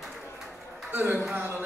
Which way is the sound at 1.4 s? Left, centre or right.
Right.